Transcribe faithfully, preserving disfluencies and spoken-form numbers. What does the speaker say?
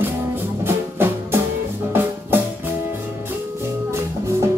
(no speech)